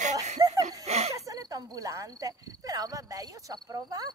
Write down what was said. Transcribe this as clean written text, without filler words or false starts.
Cassonetto ambulante. Però vabbè, io ci ho provato.